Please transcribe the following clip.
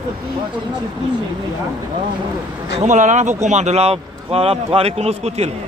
Nu mă, la n-a făcut comandă, a recunoscut el.